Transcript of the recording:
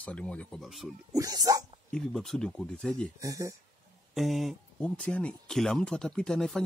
Swali moja kwa Babsudi. Uliza. Hivi Babsudi, nikuulizeje? Huu mtihani kila mtu atapita anayefanya?